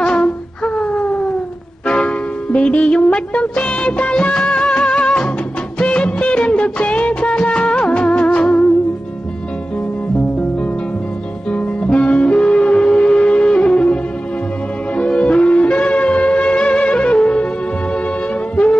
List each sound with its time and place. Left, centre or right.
0.0 s wind instrument: centre
0.7 s wail: left
1.9 s music: left
11.5 s music: left
15.0 s shofar: left